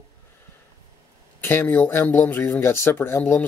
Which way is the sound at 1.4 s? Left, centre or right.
Left.